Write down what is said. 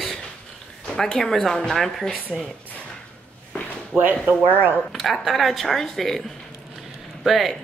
My camera's on 9%. What the world? I thought I charged it, but.